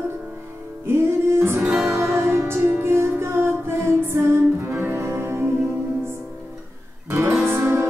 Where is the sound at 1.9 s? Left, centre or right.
Right.